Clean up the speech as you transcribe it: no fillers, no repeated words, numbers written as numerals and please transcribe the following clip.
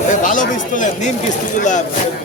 ভালো বীজ তুলেন, নিম বীজ তুললাম।